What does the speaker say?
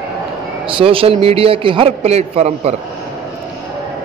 Social media के हर platform पर।